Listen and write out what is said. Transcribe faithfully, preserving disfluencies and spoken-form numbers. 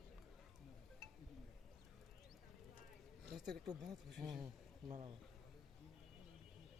রাস্তা একটু বাঁধ। হুম, হুম।